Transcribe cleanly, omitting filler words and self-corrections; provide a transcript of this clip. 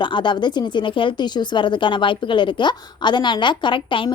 அதாவது சின்ன சின்ன ஹெல்த் இஷ்யூஸ் வரதுக்கான வாய்ப்புகள் இருக்குது. அதனால் கரெக்ட் டைமுக்கு.